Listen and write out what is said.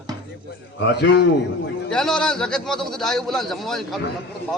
હાચું. તેનો રાન જગતમાં તો બધું ડાયું બોલા જમવાની ખાડું.